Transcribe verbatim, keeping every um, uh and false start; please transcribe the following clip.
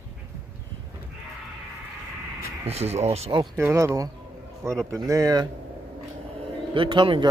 This is awesome. Oh, we have another one right up in there. They're coming, guys.